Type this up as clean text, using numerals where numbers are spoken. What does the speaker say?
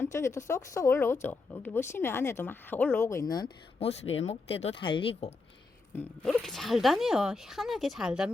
안쪽에도 쏙쏙 올라오죠. 여기 보시면 안에도 막 올라오고 있는 모습에 목대도 달리고, 이렇게 잘 다네요. 희한하게 잘 답니다.